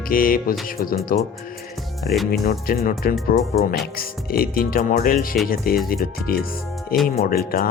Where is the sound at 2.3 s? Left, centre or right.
Left.